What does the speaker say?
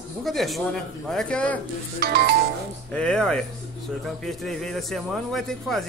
Nunca deixou, né? Mas é que é. É, olha. Soltando peixe 3 vezes na semana, não vai ter que fazer.